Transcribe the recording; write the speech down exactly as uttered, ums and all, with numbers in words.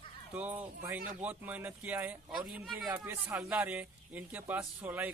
तो भाई ने बहुत मेहनत किया है और इनके यहाँ पे सालदार है, इनके पास सोलह।